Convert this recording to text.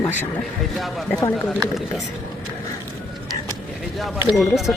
মাশাআল্লাহ, দেখো অনেকগুলো কিন্তু বেগুন পেয়েছে। বেগুনগুলো।